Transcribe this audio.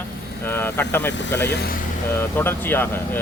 கட்டமைப்புகளையும் தொடர்ச்சியாக.